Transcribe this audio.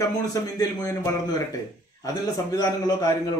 Communism ഇന്ത്യയിൽ മുഴുവനും വളർന്നു വരട്ടെ. അതിനുള്ള സംവിധാനങ്ങളോ കാര്യങ്ങളോ.